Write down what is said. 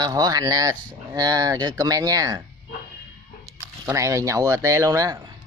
Hổ hành comment nha. Con này nhậu tê luôn đó.